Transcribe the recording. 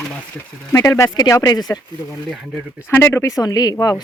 Baskets ಇದೆ. Metal basket ಯಾವ price sir? ಇದು only ₹100. ₹100 only, wow.